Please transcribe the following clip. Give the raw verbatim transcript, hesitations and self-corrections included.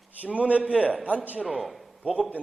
신문협회 단체로 보급된.